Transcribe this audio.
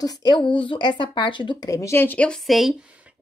Eu uso essa parte do creme. Gente, eu sei